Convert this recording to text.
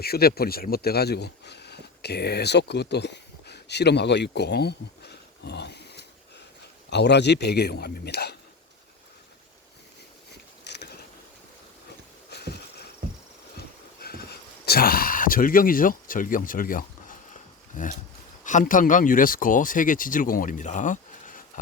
휴대폰이 잘못돼 가지고 계속 그것도 실험하고 있고, 아우라지 베개 용암입니다. 자, 절경이죠. 절경, 절경. 예. 한탄강 유네스코 세계지질공원입니다.